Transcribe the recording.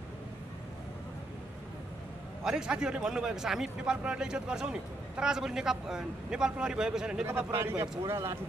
हरेक साथीहरूले भन्नुभएको छ हामी नेपाल प्रहरीलाई इज्जत गर्छौँ नि, तर आजभोलि नेपाल प्रहरी भएको छैन, नेकपा प्रहरी भएको छ।